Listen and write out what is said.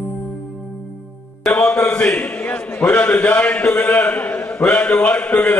Democracy. We have to join together. We have to work together.